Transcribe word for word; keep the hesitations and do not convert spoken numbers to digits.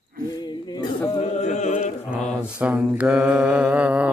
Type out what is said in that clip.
Sangha.